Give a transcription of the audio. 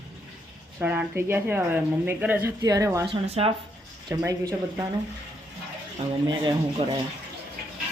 8:30 થઈ ગયા છે. હવે મમ્મી કરે છે અત્યારે વાસણ સાફ. જમાઈ ગયું છે બધાનું. હવે મમ્મી કહે શું કરે.